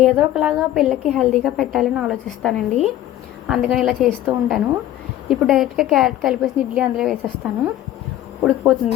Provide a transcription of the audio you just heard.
ఏదో ఒకలాగా పిల్లకి హెల్తీగా పెట్టాలని ఆలోచిస్తానండి, అందుకని ఇలా చేస్తూ ఉంటాను. ఇప్పుడు డైరెక్ట్గా క్యారెట్ కలిపేసిన ఇడ్లీ అందులో వేసేస్తాను, ఉడికిపోతుంది.